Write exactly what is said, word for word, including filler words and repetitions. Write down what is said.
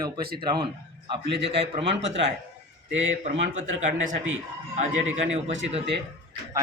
उपस्थित राहून आपले जे काही प्रमाणपत्र आहे ते प्रमाणपत्र काढण्यासाठी आज या ठिकाणी उपस्थित होते.